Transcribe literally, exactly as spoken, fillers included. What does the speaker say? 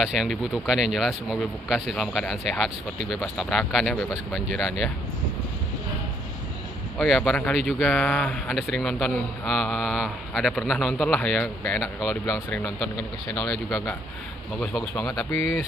Yang dibutuhkan yang jelas mobil bekas dalam keadaan sehat, seperti bebas tabrakan ya, bebas kebanjiran ya. Oh ya, barangkali juga Anda sering nonton, uh, ada pernah nonton lah ya, gak enak kalau dibilang sering nonton kan channelnya juga gak bagus-bagus banget, tapi.